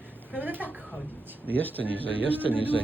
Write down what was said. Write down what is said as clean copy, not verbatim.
To będę tak chodzić. Jeszcze niżej, jeszcze niżej.